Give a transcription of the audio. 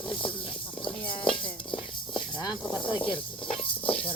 அப்படியா? சரி. அதான் இப்போ பற்ற வைக்கிறது.